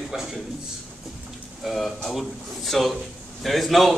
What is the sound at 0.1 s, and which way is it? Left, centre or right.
Speech, centre.